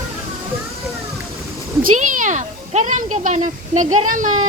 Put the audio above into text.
Gia, karam ke bana, nagaraman.